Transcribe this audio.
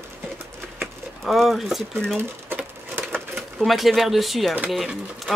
Oh, je sais plus le nom. Pour mettre les verres dessus là. Les...